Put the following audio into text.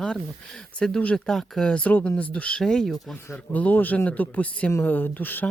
Гарно. Це дуже так зроблено з душею, вложена, допустим, душа.